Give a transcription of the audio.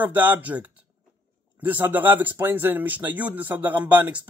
Of the object. This is how the Rav explains it in Mishnah Yud, this is how the Ramban explains.